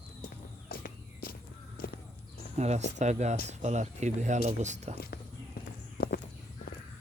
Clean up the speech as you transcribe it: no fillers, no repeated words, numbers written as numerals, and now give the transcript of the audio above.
রাস্তা গাছপালার কি বেহাল অবস্থা।